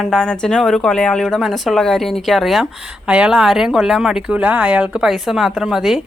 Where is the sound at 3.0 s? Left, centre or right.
Centre.